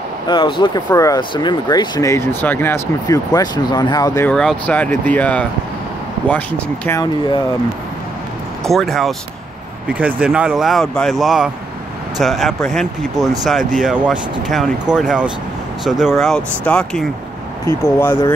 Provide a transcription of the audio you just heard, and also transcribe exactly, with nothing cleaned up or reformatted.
Uh, I was looking for uh, some immigration agents so I can ask them a few questions on how they were outside of the uh, Washington County um, courthouse, because they're not allowed by law to apprehend people inside the uh, Washington County courthouse. So they were out stalking people while they're